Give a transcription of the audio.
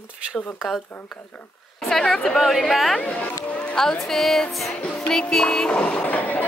Het verschil van koud, warm, koud, warm. We zijn weer op de bowlingbaan. Outfit, flikkie.